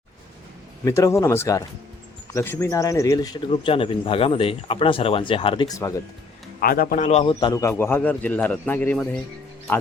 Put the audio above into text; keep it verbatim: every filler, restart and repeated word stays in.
मित्र हो, नमस्कार. लक्ष्मीनारायण रिअल इस्टेट ग्रुपच्या नवीन भागामध्ये आपणा सर्वांचे हार्दिक स्वागत. आज आपण आलो आहोत तालुका गुहागर, जिल्हा रत्नागिरीमध्ये. आज.